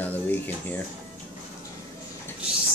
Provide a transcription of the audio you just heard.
Another week in here.